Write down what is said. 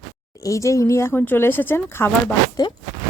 এই যে ইনি এখন চলে এসেছেন খাবার বাড়তে।